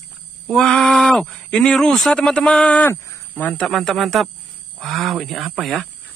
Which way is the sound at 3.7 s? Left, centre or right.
Centre.